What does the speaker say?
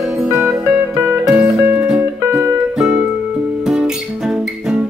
(no speech)